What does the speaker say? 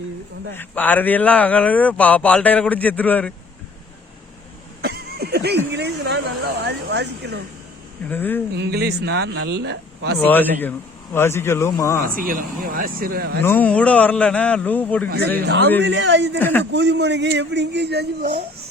பாரதி எல்லாம் அங்களுக்கு பால் டைல குடிச்சு செத்துருவாரு. இங்கிலீஷ் நான் நல்லா வாசிக்கணும். என்னது? இங்கிலீஷ் நான் நல்ல வாசிக்கணும். வாசிக்கணும். வாசிக்கலுமா? வாசிக்கலாம். நீ வாசிச்சிருவ. நூ கூட வரலன்னா லூ போட்டுக்கிட்டு. தமிழே வாசித்தேன். அந்த கூதிமனுக்கு எப்படி இங்கிலீஷ் வாசிப்போம்?